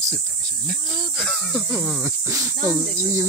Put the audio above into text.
ですよって話だよね。そうですね。なんでしょう。